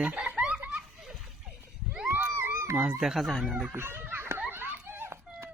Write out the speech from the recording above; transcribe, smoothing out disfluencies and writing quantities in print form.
মাছ দেখা যায় না দেখি।